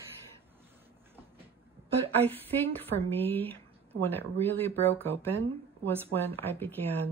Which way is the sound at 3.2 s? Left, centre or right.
Centre.